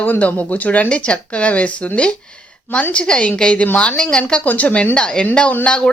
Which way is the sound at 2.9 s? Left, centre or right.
Left.